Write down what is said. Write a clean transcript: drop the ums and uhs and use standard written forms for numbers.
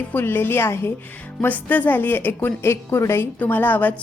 फुललेली आहे, मस्त झाली आहे एकूण एक कुरडई. तुम्हाला आवाज.